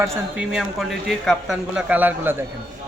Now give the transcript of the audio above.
Percent premium কোয়ালিটির কাপ্তানগুলো, কালারগুলো দেখেন।